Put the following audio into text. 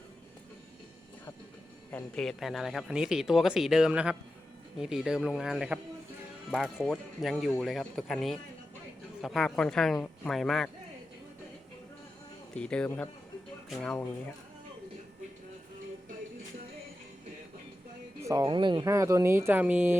ครับแผ่นเพจแผ่นอะไรครับ อันนี้สีตัวก็สีเดิมนะครับ นี่สีเดิมโรงงานเลยครับ บาร์โค้ดยังอยู่เลยครับตัวคันนี้ สภาพค่อนข้างใหม่มาก สีเดิมครับเงาอย่างนี้ครับ215ตัวนี้จะมี